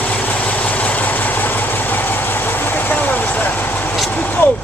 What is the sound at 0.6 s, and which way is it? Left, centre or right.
Train, left.